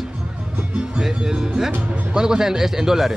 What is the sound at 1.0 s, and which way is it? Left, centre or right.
Speech, centre.